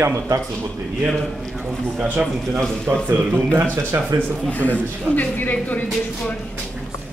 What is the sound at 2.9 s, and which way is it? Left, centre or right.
Speech, centre.